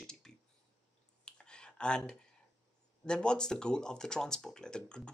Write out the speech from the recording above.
And then what's the goal of the transport layer? The